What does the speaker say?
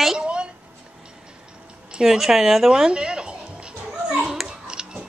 You want to try another one?